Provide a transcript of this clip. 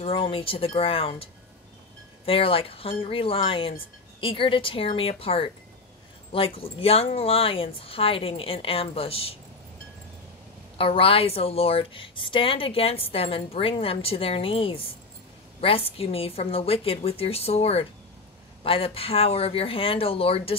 Throw me to the ground. They are like hungry lions, eager to tear me apart, like young lions hiding in ambush. Arise, O Lord, stand against them and bring them to their knees. Rescue me from the wicked with your sword. By the power of your hand, O Lord,